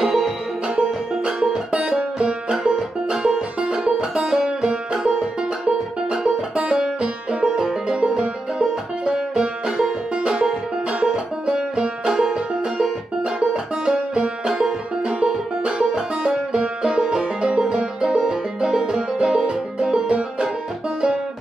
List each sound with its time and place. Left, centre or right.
0.0 s banjo: centre
1.1 s music: centre
7.5 s music: centre
13.2 s music: right